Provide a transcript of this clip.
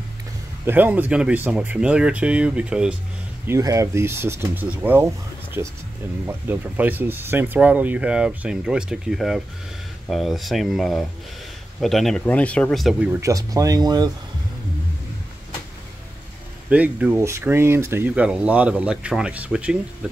The helm is going to be somewhat familiar to you because you have these systems as well. It's just in different places. Same throttle you have, same joystick you have, same dynamic running surface that we were just playing with. Big dual screens. Now you've got a lot of electronic switching that